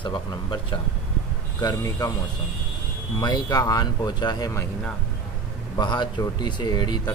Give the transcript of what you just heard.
सबक नंबर 4, गर्मी का मौसम। मई का आन पहुंचा है महीना, बहा चोटी से एड़ी तक।